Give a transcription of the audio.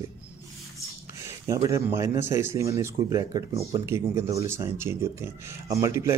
यहाँ बेटा माइनस है इसलिए मैंने इसको ब्रैकेट में ओपन किया क्योंकि अंदर वाले साइन चेंज होते हैं। अब मल्टीप्लाई।